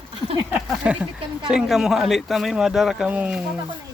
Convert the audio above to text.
May bitbit kaming Sain kamo hali ta may madara kamong